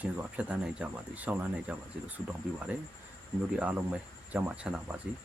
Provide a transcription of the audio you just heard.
ရွှင်စွာဖြတ်သန်းနိုင်ကြပါစေ၊လျှောက်လှမ်းနိုင်ကြပါစေလို့ဆုတောင်းပေးပါတယ်။မျိုးတွေအားလုံးပဲကျန်းမာချမ်းသာပါစေ။